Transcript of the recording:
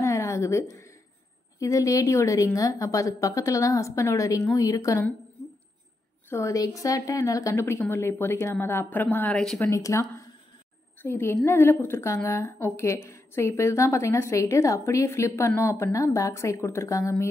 நேரம் ஆகுது. இது லேடியோட ரிங்கு, அப்போ அதுக்கு பக்கத்தில் தான் ஹஸ்பண்டோட ரிங்கும் இருக்கணும். ஸோ அது எக்ஸாக்டாக என்னால் கண்டுபிடிக்க முடியல இப்போதைக்கு, நம்ம அதை அப்புறமா ஆராய்ச்சி பண்ணிக்கலாம். ஸோ இது என்ன இதில் கொடுத்துருக்காங்க? ஓகே, ஸோ இப்போ இதுதான் பார்த்தீங்கன்னா ஸ்ட்ரைட்டு. இது அப்படியே ஃப்ளிப் பண்ணோம் அப்படின்னா பேக் சைட் கொடுத்துருக்காங்க.